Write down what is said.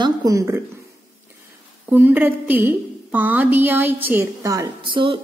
குன்று. குன்றத்தில் பாதியாய் சேர்த்தால். ஸோ